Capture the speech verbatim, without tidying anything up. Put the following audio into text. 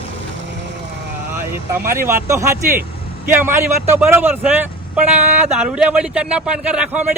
હા, એ તમારી વાત તો સાચી કે અમારી વાત તો બરોબર છે, પણ આ દારૂડિયા વળી ચરના પાનકર રાખવા માંડ્યા.